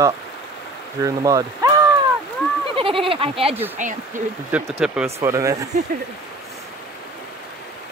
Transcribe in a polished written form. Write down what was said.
Up. You're in the mud. I had your pants, dude. Dip the tip of his foot in it.